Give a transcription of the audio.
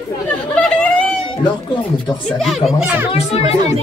Leurs cornes torsadées commencent à pousser dès le